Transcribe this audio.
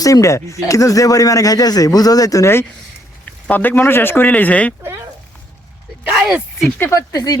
সিমটা কিন্তু যে পরিমাণে খাইতেছে বুঝা যাইতো না, অর্ধেক মানুষ শেষ করে লাইছে। গায়ে শিখতে পারতেছি।